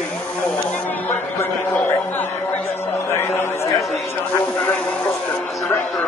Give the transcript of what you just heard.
Director.